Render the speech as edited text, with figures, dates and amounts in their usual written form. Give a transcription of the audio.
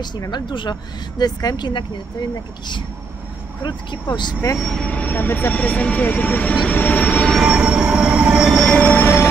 Nie wiem, ale dużo do SKM-ki, jednak nie, to jednak jakiś krótki pośpiech. Nawet zaprezentuję tutaj.